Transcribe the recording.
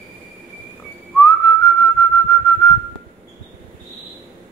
(no speech)